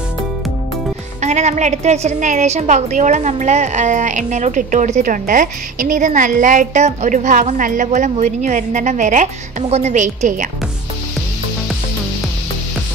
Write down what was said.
അങ്ങനെ നമ്മൾ എടുത്തു വെച്ചിരുന്ന ഏകദേശം പകുതിയോളം നമ്മൾ എണ്ണയിലോട്ട് ഇട്ട് കൊടുത്തിട്ടുണ്ട്. ഇനി ഇത് നല്ലതായിട്ട് ഒരു ഭാഗം നല്ലപോലെ മുരിഞ്ഞു വരുന്നിടം വരെ നമുക്കൊന്ന് വെയിറ്റ് ചെയ്യാം.